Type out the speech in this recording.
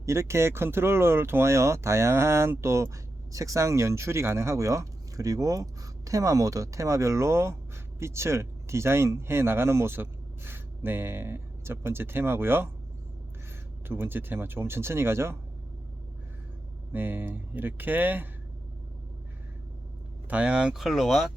이렇게 컨트롤러를 통하여 다양한 또 색상 연출이 가능하고요. 그리고 테마 모드, 테마별로 빛을 디자인해 나가는 모습. 네, 첫 번째 테마고요. 두 번째 테마 조금 천천히 가죠. 네, 이렇게 다양한 컬러와